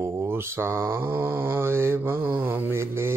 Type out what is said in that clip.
साहिबा मिले।